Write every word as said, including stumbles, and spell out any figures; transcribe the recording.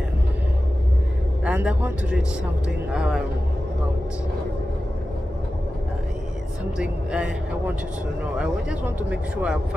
And I want to read something um, about uh, something I, I want you to know. I just want to make sure.